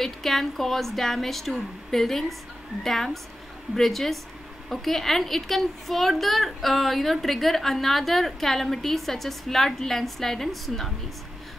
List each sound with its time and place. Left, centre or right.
0.0 s a woman's voice: centre